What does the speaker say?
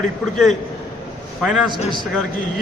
ఇప్పటికే finance minister గారికి.